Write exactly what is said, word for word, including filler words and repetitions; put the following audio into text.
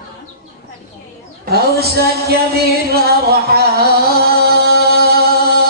أوسج بالأرحام.